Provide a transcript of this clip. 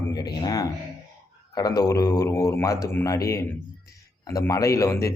அப்படின்னு கேட்டிங்கன்னா, கடந்த ஒரு ஒரு ஒரு மாதத்துக்கு முன்னாடி அந்த மலையில் வந்து.